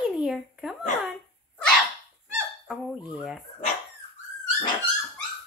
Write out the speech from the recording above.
In here. Come on. Oh, yes.